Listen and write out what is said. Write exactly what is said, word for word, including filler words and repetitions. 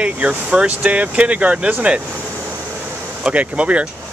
Your first day of kindergarten, isn't it? Okay, come over here.